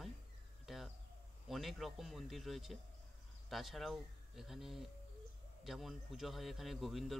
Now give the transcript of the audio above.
এটা অনেক রকম মন্দির রয়েছে। তাছাড়াও এখানে যেমন পুজো হয় এখানে গোবিন্দর।